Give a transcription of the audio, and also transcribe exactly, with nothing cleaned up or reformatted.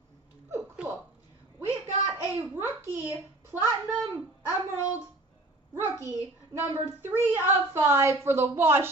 Ooh, cool. We've got a rookie, Platinum Emerald rookie, number three of five for the Washington.